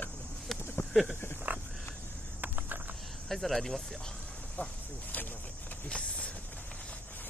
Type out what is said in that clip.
灰皿ありますよ。あ、すいません。いいっす。